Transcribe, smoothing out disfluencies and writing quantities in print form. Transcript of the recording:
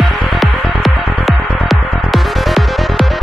(no speech)